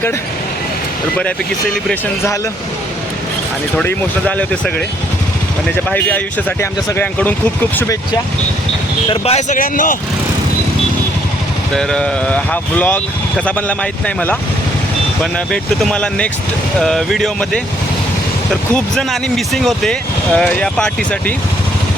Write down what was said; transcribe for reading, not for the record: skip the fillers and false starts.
तर बऱ्यापैकी सेलिब्रेशन झालं आणि थोडे इमोशनल झाले होते सगळे, पण त्याच्या भावी आयुष्यासाठी आमच्या सगळ्यांकडून खूप खूप शुभेच्छा. तर बाय सगळ्यांना. तर हा व्लॉग कसा बनला माहीत नाही मला, पण भेटतो तुम्हाला नेक्स्ट व्हिडिओमध्ये. तर खूप जण आणि मिसिंग होते या पार्टीसाठी.